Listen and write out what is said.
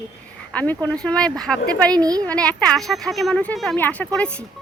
আমি কোনো সময় ভাবতে পারিনি, মানে একটা আশা থাকে মানুষের, তো আমি আশা করেছি।